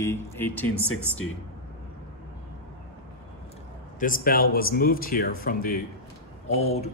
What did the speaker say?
1860. This bell was moved here from the old